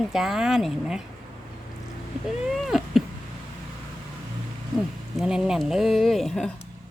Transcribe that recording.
จ้านี่เห็นไหม เนื้อแน่นๆเลย